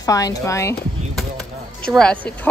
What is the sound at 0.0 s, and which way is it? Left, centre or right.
Speech, centre.